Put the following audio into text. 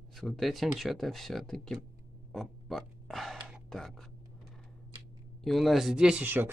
С вот этим что-то все-таки. Опа. Так. И у нас здесь еще,